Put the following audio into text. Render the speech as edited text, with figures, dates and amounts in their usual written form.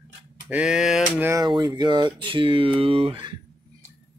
And now we've got to